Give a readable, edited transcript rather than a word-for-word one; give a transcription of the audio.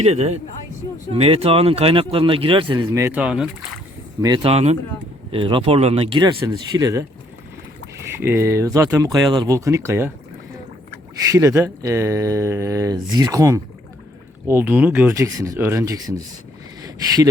Şile'de MTA'nın kaynaklarına girerseniz, MTA'nın raporlarına girerseniz Şile'de zaten bu kayalar volkanik kaya. Şile'de zirkon olduğunu göreceksiniz, öğreneceksiniz. Şile.